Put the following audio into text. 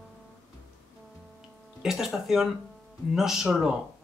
Esta estación no solo